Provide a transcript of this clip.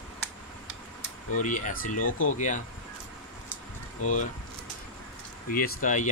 और ये ऐसे लॉक हो गया। और ये इसका।